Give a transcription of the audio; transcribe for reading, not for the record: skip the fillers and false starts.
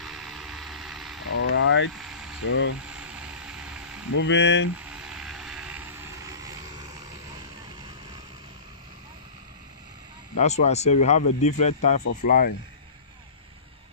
All right, so moving. That's why I say we have a different type of flying.